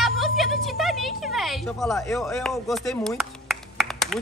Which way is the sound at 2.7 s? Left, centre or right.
Centre.